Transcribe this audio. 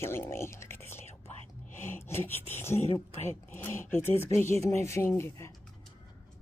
Killing me. Look at this little butt. Look at this little butt. It's as big as my finger.